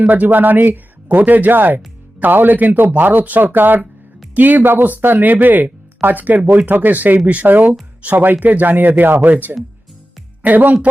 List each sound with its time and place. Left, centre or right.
0.0 s speech: right
1.0 s speech: right